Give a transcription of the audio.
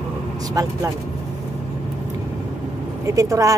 Asphalt plant. Ipinturahan.